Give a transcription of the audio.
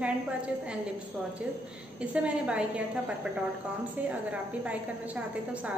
Hand watches and lips watches. इसे मैंने bye किया था purplle.com से। अगर आप भी बाय करना चाहते तो